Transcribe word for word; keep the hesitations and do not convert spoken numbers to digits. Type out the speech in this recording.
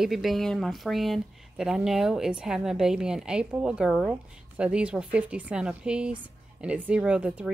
Baby being my friend that I know is having a baby in April, a girl. So these were fifty cents a piece, and it's zero to three.